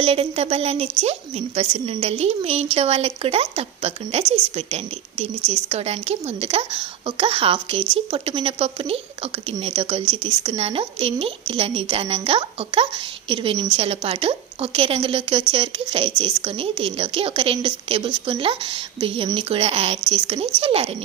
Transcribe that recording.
బోలెడంత బలాన్ని ఇచ్చే మినపసున్నుండల్ని మీ ఇంట్లో వాళ్ళకి కూడా తప్పకుండా చేసి పెట్టండి. దీన్ని చేసుకోవడానికి ముందుగా ఒక హాఫ్ కేజీ పొట్టు మినపప్పుని ఒక గిన్నెతో కొలిచి తీసుకున్నాను. దీన్ని ఇలా నిదానంగా ఒక 20 నిమిషాల పాటు ఒకే రంగులోకి వచ్చే వరకు ఫ్రై చేసుకొని దీనిలోకి ఒక 2 టేబుల్ స్పూన్ల బియ్యంని కూడా యాడ్ చేసుకుని చల్లారని.